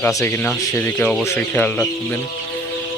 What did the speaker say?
আছে কিনা সেদিকে অবশ্যই খেয়াল রাখবেন।